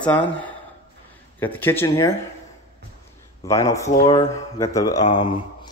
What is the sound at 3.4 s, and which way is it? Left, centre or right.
Speech, centre.